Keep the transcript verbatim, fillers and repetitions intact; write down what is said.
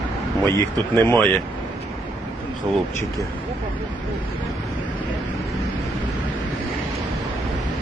Моїх тут немає, хлопчики.